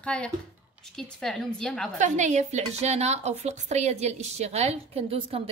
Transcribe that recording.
دقائق باش كيتفاعلوا مزيان مع بعض. فهنايا في العجانه أو في القصريه ديال الاشتغال كندوز.